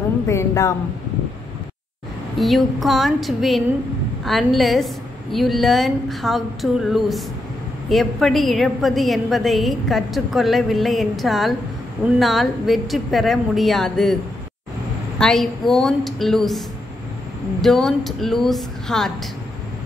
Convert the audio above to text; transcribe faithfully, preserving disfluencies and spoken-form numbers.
வேண்டாம். You can't win unless you learn how to lose. எப்படி இழப்பது என்பதை கற்றுக்கொள்ளவில்லை என்றால் உன்னால் வெற்றி பெற முடியாது. I won't lose. Don't lose heart.